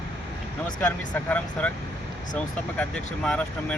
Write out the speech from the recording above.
नमस्कार, मी सखाराम सरक, संस्थापक अध्यक्ष, महाराष्ट्र.